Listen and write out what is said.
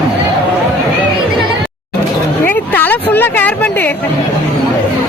ஏய், தலை ஃபுல்லா கேர் பண்ணு.